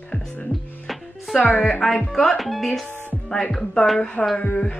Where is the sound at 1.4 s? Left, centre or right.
Left.